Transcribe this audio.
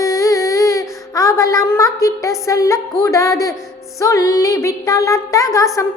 அவள் அம்மா கிட்ட சொல்லக்கூடாது, சொல்லிவிட்டால் அட்டகாசம்.